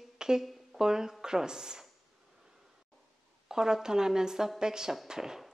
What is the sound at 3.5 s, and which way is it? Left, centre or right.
A woman's voice, centre.